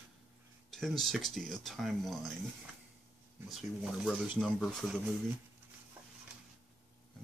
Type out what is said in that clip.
1060, a timeline. Must be Warner Brothers' number for the movie.